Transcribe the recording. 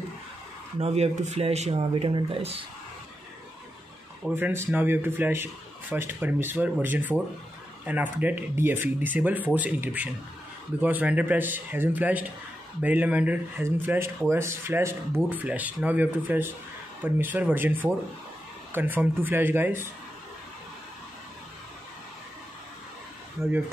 Now we have to flash, wait a minute guys. Okay friends, now we have to flash first Permeswer version 4, and after that DFE, disable force encryption, because vendor patch has been flashed, Beryllium vendor has been flashed, OS flashed, boot flashed. Now we have to flash Permeswer version 4, confirm to flash guys. Now we have